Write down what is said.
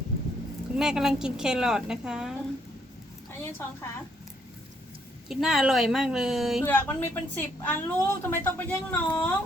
คุณแม่กำลังกินแครอทนะคะ อันนี้สองขา กินน่าอร่อยมากเลย เปลือกมันมีเป็น10 อันลูกทำไมต้องไปแย่งน้อง